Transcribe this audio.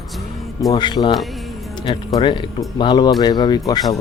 মশলা add করে একটু ভালোভাবে এভাবেই কষাবো।